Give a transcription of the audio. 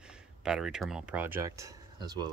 battery terminal project, as well.